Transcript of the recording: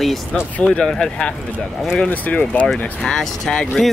Not fully done. I've had half of it done. I'm going to go in the studio with Bari next week. Hashtag.